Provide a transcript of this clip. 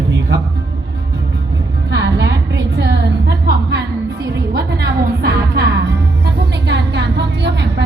ทีครับ ค่ะและเรียนเชิญท่านผ่องพันธ์สิริวัฒนาวงศาค่ะ ท่านผู้อำนวยการการท่องเที่ยวแห่งประ